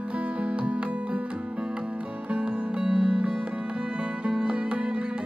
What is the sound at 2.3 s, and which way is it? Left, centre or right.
Music, right.